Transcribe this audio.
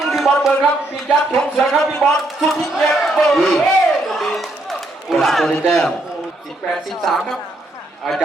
พี่บอลเปิดครับพี่ยัดชงเสือครับพี่บอลสุดที่เกียรติเปิด ลูกนี้ กุหลาบ ตัวได้แต้ม 18-13ครับ